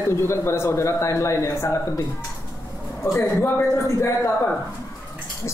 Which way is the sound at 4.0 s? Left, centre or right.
Left.